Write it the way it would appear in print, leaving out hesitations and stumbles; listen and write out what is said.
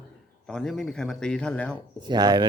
ตอนนี้ไม่มีใครมาตีท่านแล้ว ใช่